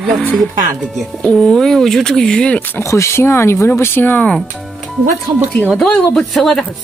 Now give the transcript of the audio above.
要吃一盘子的。哦哟，我觉得这个鱼好腥啊，你闻着不腥啊？我从不腥，我不吃，我咋吃？